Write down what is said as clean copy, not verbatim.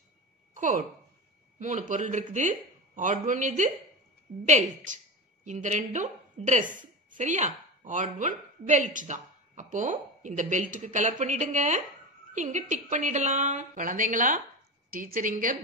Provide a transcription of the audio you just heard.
Code. மூணு பொருள் இருக்குது. ஆட் ஒன் எது? பெல்ட். இந்த ரெண்டும் ட்ரெஸ். சரியா? Add one belt தான். அப்போ இந்த பெல்ட்டுக்கு கலர் பண்ணிடுங்க. இங்க டிக் பண்ணிடலாம். குழந்தைங்களா, டீச்சர் இங்க.